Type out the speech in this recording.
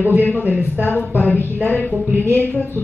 Gobierno del Estado para vigilar el cumplimiento en su